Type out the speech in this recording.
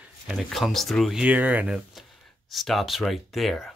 And it comes through here and it stops right there.